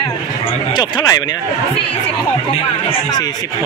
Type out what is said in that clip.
จบเท่าไหร่วันเนี้ย 46กว่า 46